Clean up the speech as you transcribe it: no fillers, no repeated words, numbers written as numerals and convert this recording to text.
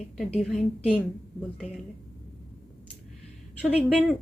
একটা divine team বলতে গেলে। সো দেখবেন।